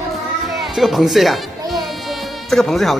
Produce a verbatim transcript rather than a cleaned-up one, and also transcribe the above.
这个螃蟹啊，没眼睛。这个螃蟹好。